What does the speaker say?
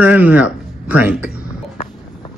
Prank.